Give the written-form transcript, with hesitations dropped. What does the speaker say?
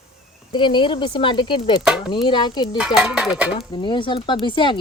ಇದಕ್ಕೆ ನೀರು ಬಿಸಿ ಮಾಡ್ಲಿಕ್ಕೆ ಇಡಬೇಕು. ನೀರು ಹಾಕಿ ಇಡ್ಲಿ ಸ್ಟ್ಯಾಂಡ್ ಇಡಬೇಕು. ನೀರು ಸ್ವಲ್ಪ ಬಿಸಿ ಆಗಲಿ.